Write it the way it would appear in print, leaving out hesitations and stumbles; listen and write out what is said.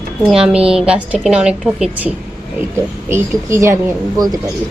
আমি গাছটা কিনে অনেক ঠকেছি, এই তো এইটুকুই জানি আমি বলতে পারি।